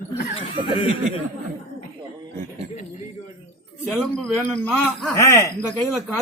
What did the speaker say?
சிலம்பு வேணும்னா இந்த கையில.